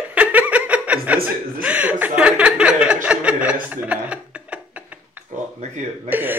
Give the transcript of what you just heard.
Zdaj si tako predstavljaj, ko pridejo kakšni oni resni, ne. Tako, neke.